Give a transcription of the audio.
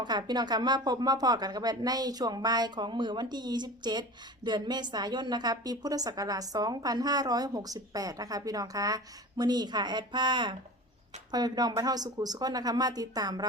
ค่ะพี่น้องคะมาพบมาพ้อกันกับแอดในช่วงบ่ายของมื้อวันที่ 27 เดือนเมษายนนะคะ ปีพุทธศักราช 2568 นะคะ พี่น้องคะมื้อนี้ค่ะแอดพา พ่อแม่พี่น้องบ้านเฮาสุขุสุขคนนะคะ มาติดตามรับ